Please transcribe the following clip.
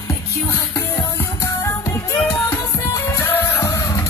Make you hot, get all you got, I'll make you wanna say.